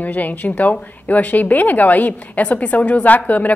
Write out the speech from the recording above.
Gente. Então, eu achei bem legal aí essa opção de usar a câmera.